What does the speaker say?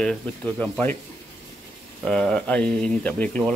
Betulkan pipe, air ni tak boleh keluar.